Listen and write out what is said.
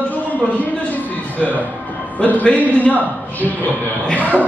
조금 더 힘드실 수 있어요. 왜 힘드냐? 쉬운 게 없네요.